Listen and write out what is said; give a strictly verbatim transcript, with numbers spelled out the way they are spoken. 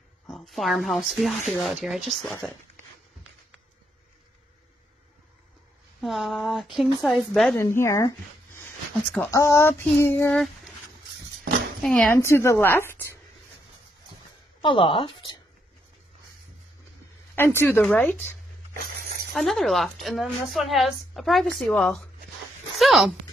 Oh, farmhouse feel throughout here. I just love it. Uh, king size bed in here. Let's go up here. And to the left, a loft. And to the right, another loft. And then this one has a privacy wall. So,